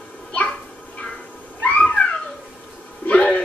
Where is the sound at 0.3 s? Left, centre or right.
Left.